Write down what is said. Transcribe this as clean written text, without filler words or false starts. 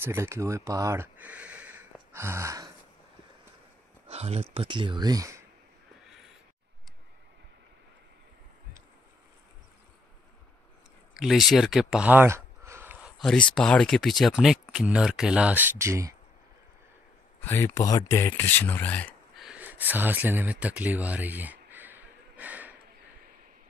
से ढके हुए पहाड़। हाँ, हालत पतली हो गई। ग्लेशियर के पहाड़ और इस पहाड़ के पीछे अपने किन्नौर कैलाश जी। भाई बहुत डिहाइड्रेशन हो रहा है, सांस लेने में तकलीफ आ रही है।